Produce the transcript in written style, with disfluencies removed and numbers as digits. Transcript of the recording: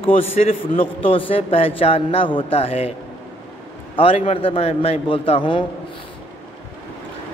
को सिर्फ नुक्तों से पहचानना होता है। और एक मरतबा मैं बोलता हूँ।